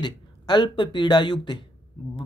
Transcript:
अल्प पीड़ायुक्त।